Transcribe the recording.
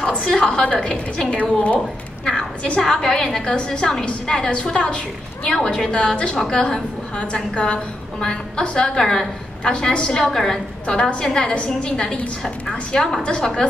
好吃好喝的可以推荐给我哦。那我接下来要表演的歌是少女时代的出道曲，因为我觉得这首歌很符合整个我们22个人到现在16个人走到现在的心境的历程，然后希望把这首歌。